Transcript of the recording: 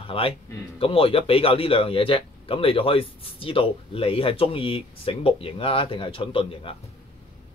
係咪？嗯。咁我而家比較呢兩樣嘢啫，咁你就可以知道你係中意醒目型啊，定係蠢鈍型啊？